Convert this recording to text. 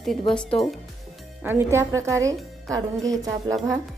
बसतो आणि त्या प्रकारे काढून घ्यायचा आपला भाग.